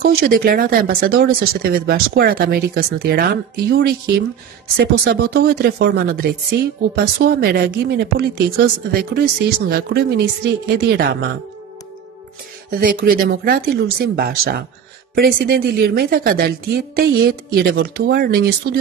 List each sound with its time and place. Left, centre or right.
0.0 s speech: right
12.8 s speech: right